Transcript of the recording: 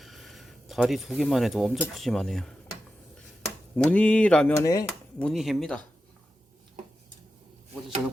다리 두 개만 해도 엄청 푸짐하네요. 무늬 라면에 무늬회입니다. 어제 저녁.